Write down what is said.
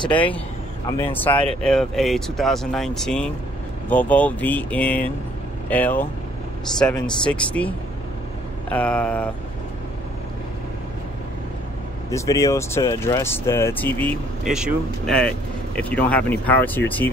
Today, I'm inside of a 2019 Volvo VNL 760. This video is to address the TV issue that if you don't have any power to your TV,